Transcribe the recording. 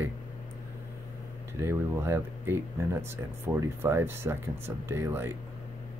Today we will have 8 minutes and 45 seconds of daylight.